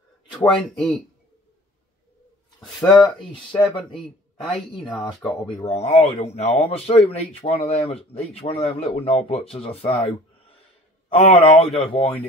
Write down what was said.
20, 30, 70, 80. No, it's got to be wrong. I don't know. I'm assuming each one of them little knoblets is a thou. Oh no, I just wind it.